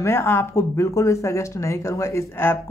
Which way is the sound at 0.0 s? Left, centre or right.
Left.